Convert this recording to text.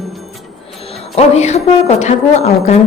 অভিশাপৰ কথাকো আওকাণ।